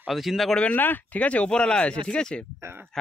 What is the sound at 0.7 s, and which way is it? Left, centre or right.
Speech, left.